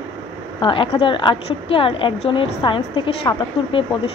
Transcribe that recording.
1068 আর একজনের সায়েন্স থেকে 77 পেয়ে।